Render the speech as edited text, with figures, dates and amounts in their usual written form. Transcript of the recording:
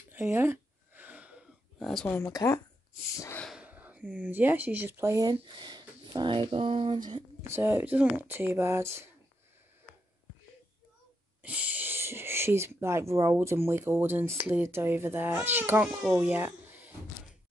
So yeah, that's one of my cats. And yeah, she's just playing. Firebond. So it doesn't look too bad. She's like rolled and wiggled and slid over there. She can't crawl yet.